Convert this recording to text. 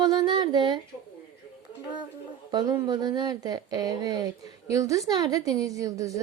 Balığı nerede? Balon balığı nerede? Evet. Yıldız nerede? Deniz yıldızı.